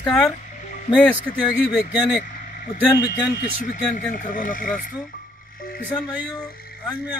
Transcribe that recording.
नमस्कार, मैं एसके त्यागी, वैज्ञानिक, उद्यान विज्ञान कृषि विज्ञान केंद्र खरगोन परास्तु। किसान भाइयों, आज मैं